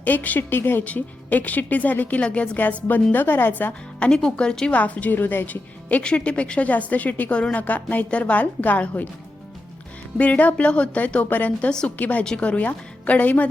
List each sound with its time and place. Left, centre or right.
0.0 s a woman's voice: left
2.8 s a woman's voice: left
4.1 s speech: centre
4.8 s a woman's voice: left
6.0 s a woman's voice: centre
10.2 s a woman's voice: left